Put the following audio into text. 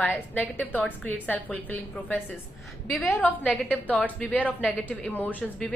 Negative thoughts create self-fulfilling prophecies. Beware of negative thoughts, beware of negative emotions, beware.